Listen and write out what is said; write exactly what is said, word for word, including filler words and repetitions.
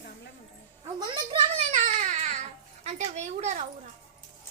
ఆ వంద గ్రాములేనా? అంటే వెయ్యి కూడా రావురా.